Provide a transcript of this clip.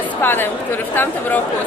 Z panem, który w tamtym roku